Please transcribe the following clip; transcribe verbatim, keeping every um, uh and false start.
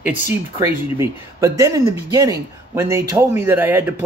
It seemed crazy to me. But then in the beginning, when they told me that I had to play